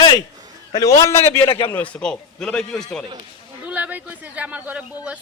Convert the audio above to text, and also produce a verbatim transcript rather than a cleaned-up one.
এই তাহলে ওর লাগে বিয়েটা কেমন হচ্ছে কও? দুলাভাই কি কইছে তোমারে? দুলাভাই কইছে যে আমার ঘরে বউ আছে।